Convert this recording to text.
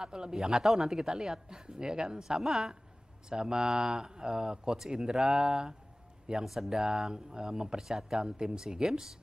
Atau lebih? Ya nggak tahu, nanti kita lihat, ya kan. Sama Coach Indra yang sedang mempersiapkan tim SEA Games.